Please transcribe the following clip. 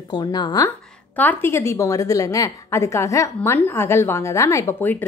இருக்கோம்னா, கார்த்திகை தீபம் வருது இல்லைங்க, அதுக்காக மண் அகல் வாங்க தான் நான் இப்போ போயிட்டு.